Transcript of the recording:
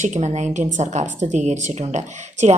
അന്വേഷിക്കുമെന്ന് ഇന്ത്യൻ സർക്കാർ സ്ഥിരീകരിച്ചിട്ടുണ്ട്. ചില